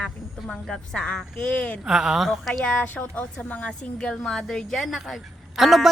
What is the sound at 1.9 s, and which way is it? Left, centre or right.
Speech, centre.